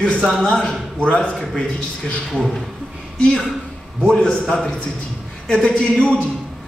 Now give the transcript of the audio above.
Персонажи Уральской поэтической школы. Их более 130. Это те люди,